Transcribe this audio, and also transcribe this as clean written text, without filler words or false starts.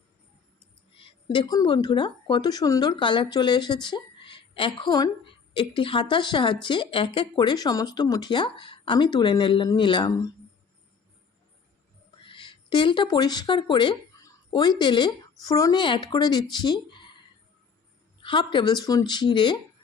দেখুন বন্ধুরা, কত সুন্দর কালার চলে এসেছে। এখন একটি হাতার সাহায্যে এক এক করে সমস্ত মুঠিয়া আমি তুলে নিলাম। তেলটা পরিষ্কার করে ওই তেলে ফোড়নে অ্যাড করে দিচ্ছি half table spoon জিরে।